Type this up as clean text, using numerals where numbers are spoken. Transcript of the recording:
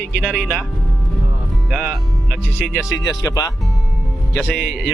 Kinarina, na nagsisinyas-sinyas ka pa? Kasi.